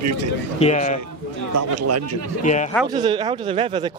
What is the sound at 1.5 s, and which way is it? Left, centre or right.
Speech, right.